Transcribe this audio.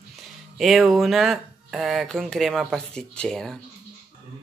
e una con crema pasticcera.